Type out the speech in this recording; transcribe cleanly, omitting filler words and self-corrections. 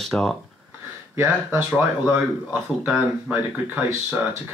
Start. Yeah, that's right. Although I thought Dan made a good case to